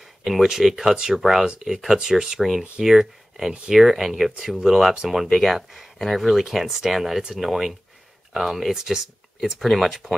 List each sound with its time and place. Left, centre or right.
0.2 s speech: centre
0.5 s speech: centre
2.0 s speech: centre
5.3 s speech: centre
6.1 s speech: centre
9.6 s speech: centre